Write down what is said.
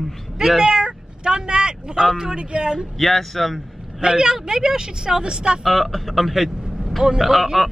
Been there, done that. Won't do it again. Yes, Maybe I should sell the stuff. Hey. On you.